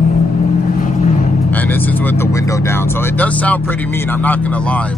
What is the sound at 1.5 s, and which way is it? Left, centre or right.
Speech, centre.